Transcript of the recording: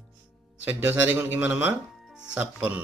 14 চাৰি গুণ কিমান আমাৰ? 56।